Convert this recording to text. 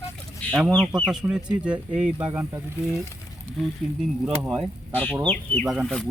এমনও কথা শুনেছি যে এই বাগানটা যদি 2-3 দিন ঘোরা হয় তারপরও এই বাগানটা।